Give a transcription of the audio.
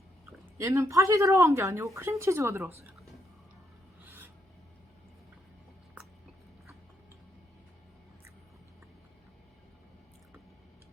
얘는 팥이 들어간 게 아니고 크림치즈가 들어갔어요.